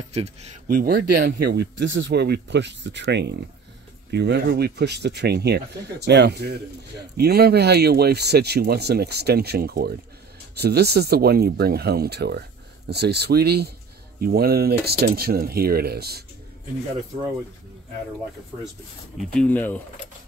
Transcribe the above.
We were down here. This is where we pushed the train. Do you remember we pushed the train here? I think that's now, all we did. And, yeah. You remember how your wife said she wants an extension cord? So this is the one you bring home to her and say, sweetie, you wanted an extension, and here it is. And you got to throw it at her like a Frisbee. You do know.